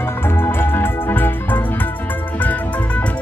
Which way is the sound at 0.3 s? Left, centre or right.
Left.